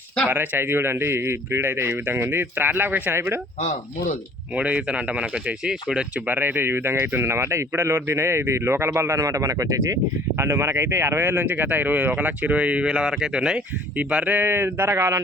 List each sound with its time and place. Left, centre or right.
0.3 s speech: right
4.5 s speech: right
6.1 s speech: right
9.1 s speech: right; by 13.6 s centre
14.3 s speech: right